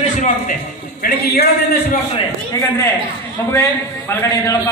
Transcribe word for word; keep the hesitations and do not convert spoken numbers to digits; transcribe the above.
ಶುರುವಾಗುತ್ತೆ, ಬೆಳಗ್ಗೆ ಏಳೋದ್ರಿಂದ ಶುರುವಾಗ್ತದೆ. ಹೇಗಂದ್ರೆ, ಮಗುವೆ ಬಲಗಡೆ ಎದ್ದೇಳಪ್ಪ.